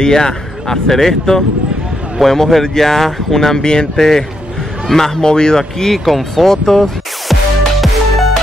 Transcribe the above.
Hacer esto. Podemos ver ya un ambiente más movido aquí con fotos.